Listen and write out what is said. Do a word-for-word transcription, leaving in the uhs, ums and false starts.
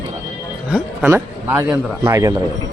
అన్న? నాగేంద్ర. నాగేంద్ర గారు.